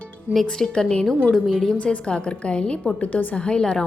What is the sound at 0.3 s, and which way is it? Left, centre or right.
Speech, right.